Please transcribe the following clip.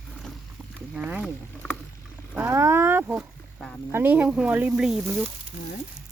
สิหาย อ้าโห ปลามัน อันนี้แหงหัวริมๆ อยู่